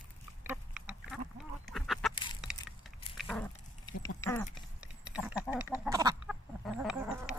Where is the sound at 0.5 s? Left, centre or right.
Centre.